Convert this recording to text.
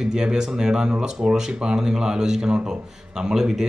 വിദ്യാഭ്യാസം നേടാനുള്ള സ്കോളർഷിപ്പാണ് നിങ്ങൾ ആലോചിക്കണം കേട്ടോ. നമ്മൾ വിദേശ